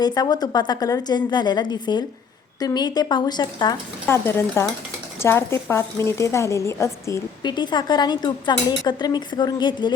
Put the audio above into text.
व तुपाचा colour change झालेला दिसेल. तुम्ही इथे पाहू शकता. साधारणतः 4 ते 5 मिनिटे झालेली असतील. पिठी साखर आणि तूप चांगले एकत्र मिक्स करून घेतलेले.